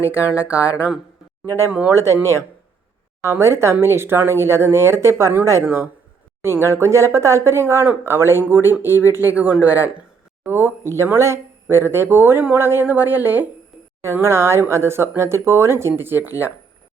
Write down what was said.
കാണിക്കാനുള്ള കാരണം നിങ്ങളുടെ മോള് തന്നെയാ. അവർ തമ്മിൽ ഇഷ്ടമാണെങ്കിൽ അത് നേരത്തെ പറഞ്ഞൂടായിരുന്നോ? നിങ്ങൾക്കും ചിലപ്പോൾ താല്പര്യം കാണും അവളെയും കൂടിയും ഈ വീട്ടിലേക്ക് കൊണ്ടുവരാൻ. ഓ ഇല്ല മോളെ, വെറുതെ പോലും മോൾ അങ്ങനെയൊന്നും പറയല്ലേ. ഞങ്ങളാരും അത് സ്വപ്നത്തിൽ പോലും ചിന്തിച്ചിട്ടില്ല.